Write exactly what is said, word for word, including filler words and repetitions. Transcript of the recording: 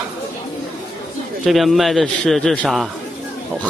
这边卖的是这啥？